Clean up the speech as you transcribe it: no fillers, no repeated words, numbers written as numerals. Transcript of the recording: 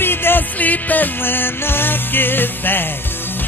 Be there sleeping when I get back.